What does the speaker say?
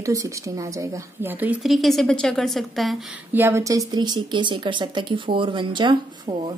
तो 16 आ जाएगा। या तो इस तरीके से बच्चा कर सकता है, या बच्चा इस तरीके से कर सकता है कि 4 1 जा 4।